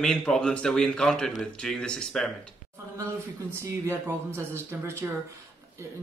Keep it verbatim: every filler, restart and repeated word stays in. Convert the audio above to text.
Main problems that we encountered with during this experiment. Fundamental frequency, we had problems as the temperature.